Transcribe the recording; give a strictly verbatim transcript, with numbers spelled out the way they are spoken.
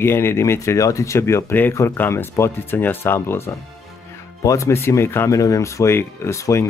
Genij Dimitrija Ljotića bio prekor, kamen spoticanja, sablazan. Podsmesima i kamenovima svoj, svojim.